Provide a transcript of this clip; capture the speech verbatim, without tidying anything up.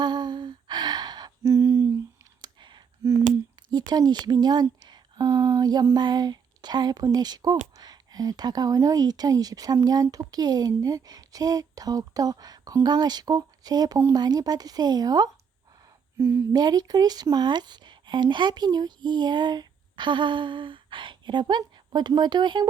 음, 음, 이천이십이 년 어, 연말 잘 보내시고 어, 다가오는 이천이십삼 년 토끼에는 새해 더욱더 건강하시고 새해 복 많이 받으세요. 음, Merry Christmas and Happy New Year. 하하. 여러분 모두 모두 행복.